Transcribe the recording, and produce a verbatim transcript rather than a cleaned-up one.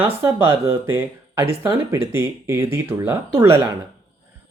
വ്യാസഭാരതത്തെ അടിസ്ഥാനപ്പെടുത്തി എഴുതിയിട്ടുള്ള തുള്ളലാണ്.